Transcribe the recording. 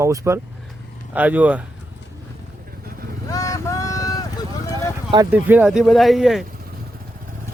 House પર. આ જુઓ, આ ટિફિન હતી બધા આવી જાય.